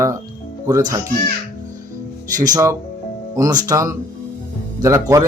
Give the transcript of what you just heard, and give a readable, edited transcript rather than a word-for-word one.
করে থাকি, সেসব অনুষ্ঠান যারা করে।